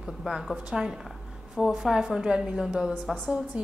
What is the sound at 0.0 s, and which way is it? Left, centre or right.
A woman's voice, centre.